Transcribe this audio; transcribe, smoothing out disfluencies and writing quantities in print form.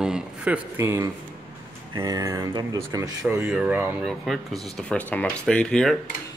Room 15, and I'm just gonna show you around real quick because it's the first time I've stayed here.